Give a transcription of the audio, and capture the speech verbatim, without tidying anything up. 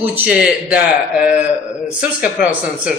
Moguće da e, Srpska pravoslavna crkva